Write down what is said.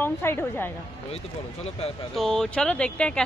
Wrong side हो जाएगा। वही तो बोलो, चलो पैदल। तो चलो देखते हैं।